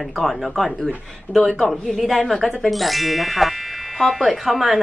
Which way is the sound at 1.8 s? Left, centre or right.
Centre.